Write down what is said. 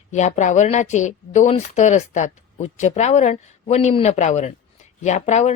या प्रावरणाचे दोन स्तर असतात, उच्च प्रावरण व निम्न प्रावरण. या प्रावरण.